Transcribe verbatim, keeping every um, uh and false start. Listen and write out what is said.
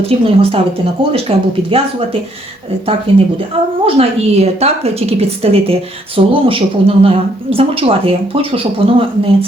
Потрібно його ставити на колишки або підв'язувати, так він не буде. А можна і так, тільки підстелити солому, щоб воно замульчувати почву, щоб воно не